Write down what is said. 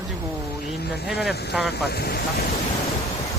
지구에 있는 해변에 도착할 것 같습니다.